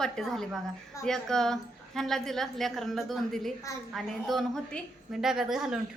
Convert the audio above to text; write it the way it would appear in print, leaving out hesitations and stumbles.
वाटी झाली बघा. एक ह्यांना दिलं, लेकरांना दोन दिली आणि दोन होती मी डब्यात घालून.